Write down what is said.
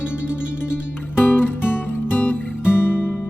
(no speech)